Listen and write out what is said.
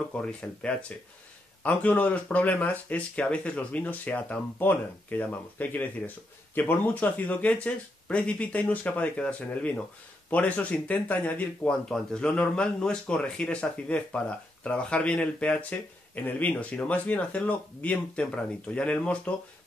Corrige el pH. Aunque uno de los problemas es que a veces los vinos se atamponan, que llamamos. ¿Qué quiere decir eso? Que por mucho ácido que eches, precipita y no es capaz de quedarse en el vino. Por eso se intenta añadir cuanto antes. Lo normal no es corregir esa acidez para trabajar bien el pH en el vino, sino más bien hacerlo bien tempranito, ya en el mosto,